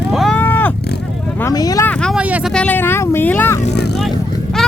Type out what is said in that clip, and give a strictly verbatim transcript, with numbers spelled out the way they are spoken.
โอ้ มามีละเฮาว่าเยสเตเลนะหมีละ